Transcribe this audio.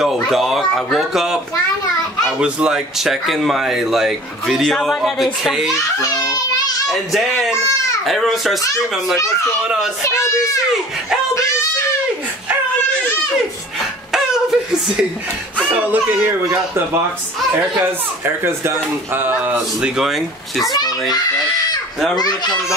Yo, dog, I woke up, I was like checking my like video of the cave, bro. And then everyone starts screaming. I'm like, what's going on? LBC! LBC! LBC! LBC! So look at here, we got the box. Erica's done Legoing. She's fully fresh. Now we're gonna cut it